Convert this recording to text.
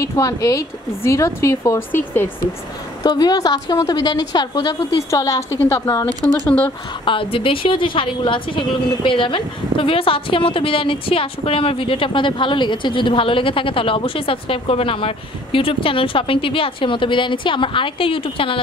818034686। তো ভিউয়ার্স, আজকের মতো বিদায় নিচ্ছি। আর প্রজাপতি স্টলে আসলে কিন্তু আপনারা অনেক সুন্দর সুন্দর যে দেশীয় যে শাড়িগুলো আছে সেগুলো কিন্তু পেয়ে যাবেন। তো ভিউয়ার্স, আজকের মতো বিদায় নিচ্ছি। আশা করি আমার ভিডিওটা আপনাদের ভালো লেগেছে। যদি ভালো লেগে থাকে তাহলে অবশ্যই সাবস্ক্রাইব করবেন আমার YouTube channel shopping TV. আজকের মতো বিদায় নিচ্ছি। আমার আরেকটা ইউটিউব চ্যানেল।